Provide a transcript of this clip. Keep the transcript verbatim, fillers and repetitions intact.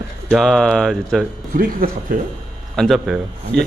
야, 진짜. 브레이크가 잡혀요? 안 잡혀요.